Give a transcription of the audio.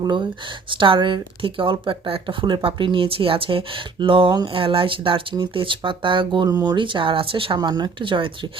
স্টারের থেকে অল্প একটা একটা ফুলের পাপড়ি নিয়েছি, আছে লং, এলাচ, দারচিনি, তেজপাতা, গোলমরিচ, আর আছে সামান্য একটু জয়ত্রী।